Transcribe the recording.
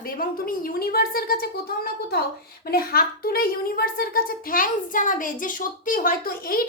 এবং তুমি ইউনিভার্সের কাছে কোথাও না কোথাও মানে হাত তুলে ইউনিভার্সের কাছে thanks জানাবে যে সত্যি হয়তো এই।